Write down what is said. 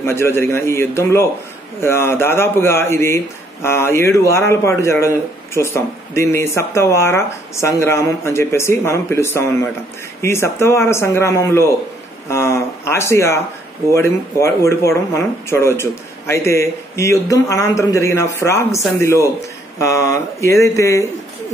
మధ్యలో జరిగిన ఈ యుద్ధంలో దాదాపుగా ఇది 7 వారాల పాటు జరగడం చూస్తాం. దీన్ని సప్తవార సంగ్రామం అని చెప్పేసి మనం పిలుస్తాం అన్నమాట. ఈ సప్తవార సంగ్రామంలో ఆస్ట్రియా ఓడిపోవడం మనం చూడవచ్చు. అయితే ఈ యుద్ధం అనంతరం జరిగిన ఫ్రాగ్ సంధిలో ఏదైతే